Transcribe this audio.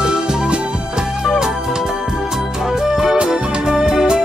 (no speech)